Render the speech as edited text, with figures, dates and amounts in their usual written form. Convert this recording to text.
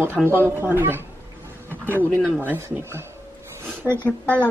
담가놓고 한대. 근데 우리는 뭐 안 했으니까. 왜 이렇게 빨라?